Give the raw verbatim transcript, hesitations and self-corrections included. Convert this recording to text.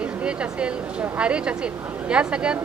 S D H असेल, R H असेल, या सगळ्या.